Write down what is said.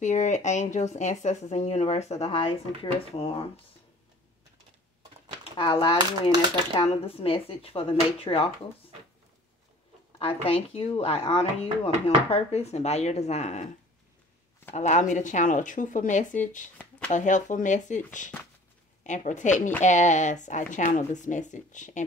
Spirit, angels, ancestors, and universe of the highest and purest forms. I allow you in as I channel this message for the matriarchals. I thank you. I honor you. I'm here on purpose and by your design. Allow me to channel a truthful message, a helpful message, and protect me as I channel this message. And